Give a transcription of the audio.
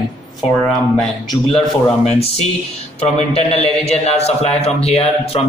Foramen, jugular foramen. See, from internal laryngeal nerve supply from here, from